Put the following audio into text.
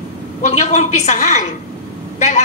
Huwag niyo kong umpisahan. Dahil